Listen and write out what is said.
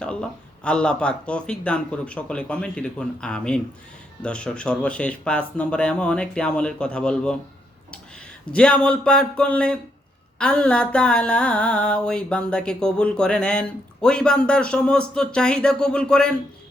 ইনশাআল্লাহ। আল্লাহ পাক তৌফিক দান করুক, সকলে কমেন্টে লিখুন আমিন। দর্শক, সর্বশেষ 5 নম্বরে এমন একটি আমলের কথা বলবো, যে আমল পাঠ করলে আল্লাহ তাআলা ওই বান্দাকে কবুল করে নেন, ওই বান্দার সমস্ত চাহিদা কবুল করেন।